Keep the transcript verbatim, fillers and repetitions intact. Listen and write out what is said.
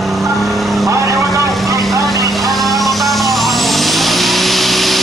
All right, here we go. Keith Haney, Tanner, Alabama.